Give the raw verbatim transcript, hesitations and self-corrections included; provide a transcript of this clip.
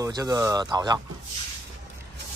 这个岛上。